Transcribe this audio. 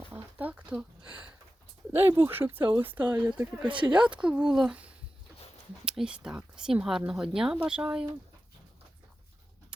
А так то, дай Бог, щоб це останнє таке каченятко було. Ось так. Всім гарного дня бажаю.